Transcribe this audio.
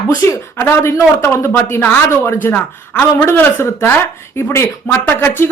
Bussy, அதாவது இன்னொருத்த வந்து பார்த்தீங்கன்னா ஆதவ் அர்ஜுனா, அவன் விடுதலை சிறுத்தை. இப்படி மற்ற கட்சி.